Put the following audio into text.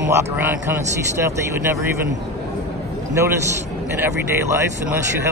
Walk around and kind of see stuff that you would never even notice in everyday life unless you have.